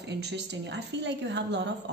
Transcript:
Interest in you. I feel like you have a lot of